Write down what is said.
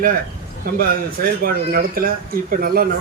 நம்ம செயல்பாடு நடத்தலை, இப்போ நல்லா.